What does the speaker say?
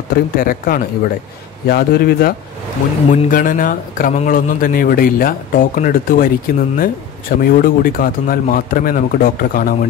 അത്രയും തിരക്കാണ് ഇവിടെ. യാതൊരുവിധ മുൻഗണനാ ക്രമങ്ങളൊന്നും തന്നെ ഇവിടെ ഇല്ല. ടോക്കൺ എടുത്ത് വരിക്ക് നിന്ന് ക്ഷമയോടുകൂടി കാത്തുനിന്നാൽ മാത്രമേ നമുക്ക് ഡോക്ടറെ കാണാൻ വേണ്ടി.